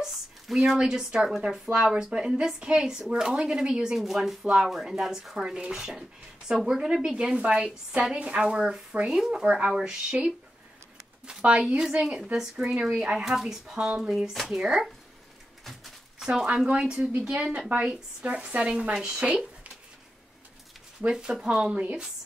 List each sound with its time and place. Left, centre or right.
0.0 s speech: centre
15.6 s a sound: centre
16.8 s speech: centre
21.0 s speech: centre